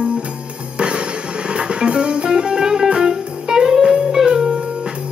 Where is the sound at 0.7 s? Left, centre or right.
Right.